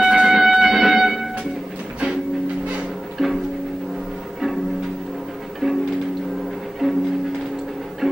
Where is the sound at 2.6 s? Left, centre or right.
Right.